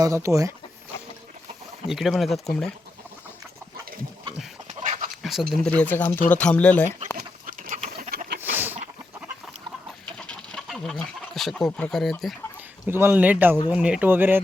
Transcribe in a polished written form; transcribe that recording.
होता तो आहे. इकडे पण येतात कोंबड्या. सध्या याचं काम थोडं थांबलेलं आहे. बघा कशा प्रकारे येते. मी तुम्हाला नेट दाखवतो. नेट वगैरे.